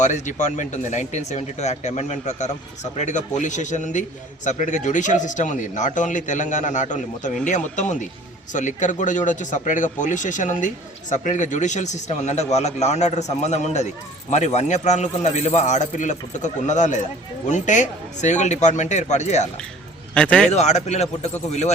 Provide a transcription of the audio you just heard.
Forest department ఉంది. 1972 act amendment ప్రకారం సపరేట్గా పోలీస్ స్టేషన్ ఉంది, సపరేట్గా జ్యుడిషియల్ సిస్టమ్ ఉంది. Not only Telangana, not only మొత్తం ఇండియా మొత్తం ఉంది. సో లిక్కర్ కూడా చూడొచ్చు, సపరేట్గా పోలీస్ స్టేషన్ ఉంది, సపరేట్గా జ్యుడిషియల్ సిస్టమ్ ఉంది. అంటే వాళ్ళకి law and order సంబంధం ఉండదు. మరి వన్యప్రాణులకున్న విలువ ఆడపిల్లల పుట్టుకకు ఉన్నదా లేదా? ఉంటే సివిల్ డిపార్ట్మెంట్ ఏర్పాటు చేయాలి. అయితే లేదు, ఆడపిల్లల పుట్టుకకు విలువ.